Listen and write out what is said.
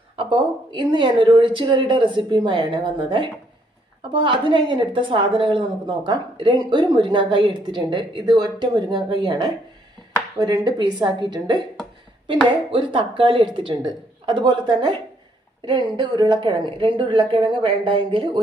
അപ്പോൾ ഇന്ന് ഞാനൊരു ഒഴിച്ചുകറിയുടെ റെസിപ്പിയുമായാണ് വന്നത്. അപ്പോൾ അതിനായി ഞാൻ എടുത്ത സാധനങ്ങൾ നമുക്ക് നോക്കാം. ഒരു മുരിങ്ങാക്കായി എടുത്തിട്ടുണ്ട്. ഇത് ഒറ്റ മുരിങ്ങാക്കായാണ്, ഒരു 2 പീസാക്കിയിട്ടുണ്ട്. പിന്നെ ഒരു തക്കാളി എടുത്തിട്ടുണ്ട്. അതുപോലെ തന്നെ 2 ഉരുളക്കിഴങ്ങ്. 2 ഉരുളക്കിഴങ്ങ് വേണ്ടെങ്കിൽ.